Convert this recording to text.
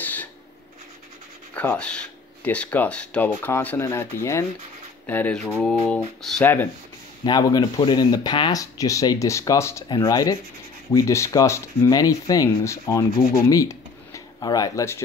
Cuss, discuss, double consonant at the end. That is rule 7. Now we're going to put it in the past. Just say discussed and write it. We discussed many things on Google Meet. All right, let's just